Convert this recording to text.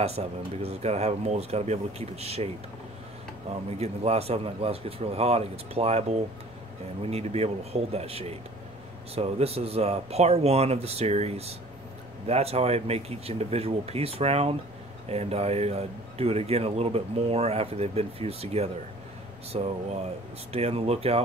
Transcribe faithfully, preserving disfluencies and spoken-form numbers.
Oven because it's gotta have a mold, it's gotta be able to keep its shape. Um, we get in the glass oven, that glass gets really hot, it gets pliable, and we need to be able to hold that shape. So this is uh, part one of the series. That's how I make each individual piece round, and I uh, do it again a little bit more after they've been fused together. So uh, stay on the lookout.